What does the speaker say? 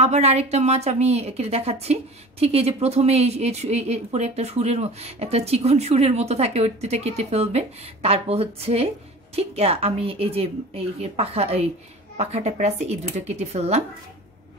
আবার আরেকটা মাছ আমি কেটে দেখাচ্ছি। ঠিক এই যে প্রথমে এই উপরে একটা সুরের, একটা চিকন সুরের মতো থাকে, ওইটা কেটে ফেলবেন। তারপর হচ্ছে ঠিক আমি এই যে এই পাখা টাইপের আছে, এই দুটো কেটে ফেললাম।